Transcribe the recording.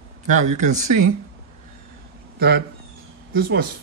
Now you can see that this was